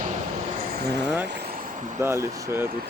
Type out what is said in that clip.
Так, далі що я тут?